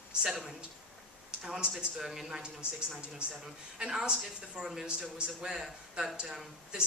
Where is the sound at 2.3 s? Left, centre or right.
Centre.